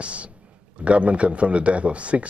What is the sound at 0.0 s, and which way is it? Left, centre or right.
A man's voice, right.